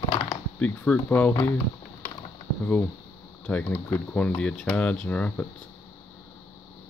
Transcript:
Big fruit pile here. They've all taken a good quantity of charge and are up at